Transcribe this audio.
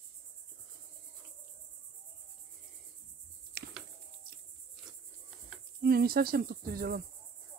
Не совсем тут ты взяла.